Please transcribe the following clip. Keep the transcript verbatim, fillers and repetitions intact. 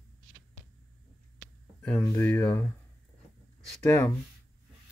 And the uh, stem.